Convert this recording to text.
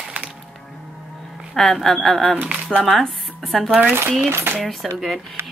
Flamaas sunflower seeds. They're so good.